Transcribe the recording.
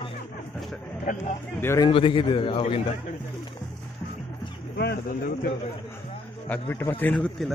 ಅಷ್ಟೇ. ದೇವರ ಬದಿಗಿದ್ದೇವೆ ಆವಾಗಿಂದ. ಅದು ಬಿಟ್ಟು ಮತ್ತೇನು ಗೊತ್ತಿಲ್ಲ.